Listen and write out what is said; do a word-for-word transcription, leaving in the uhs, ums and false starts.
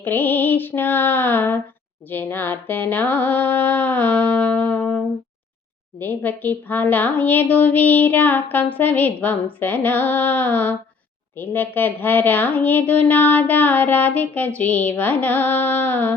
Krishna Janardhana. Devaki ఫలాయదు Veera Kamsa విధ్వంసన, తిలకధరా యదునాద Radhika Jeevan.